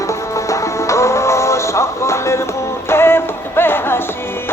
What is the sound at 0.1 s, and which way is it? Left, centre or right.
Music, left.